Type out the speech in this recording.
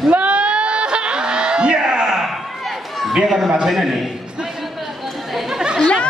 बिहे गर्नु भएको छैन नि?